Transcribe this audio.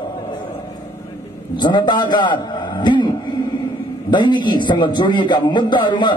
जनताका दिन दैनिकीसँग जोडिएका मुद्दाहरूमा।